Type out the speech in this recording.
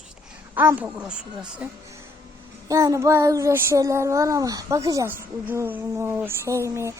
Ampogros burası. Yani bayağı güzel şeyler var ama bakacağız. Ucuz mu şey mi?